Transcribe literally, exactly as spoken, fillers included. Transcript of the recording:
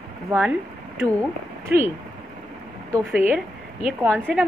One two three. तो फिर ये कौन से नंबर?